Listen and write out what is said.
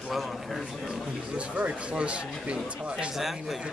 Well on there. It was very close to you being touched. Exactly.